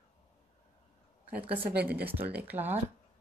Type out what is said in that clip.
Cred că se vede destul de clar.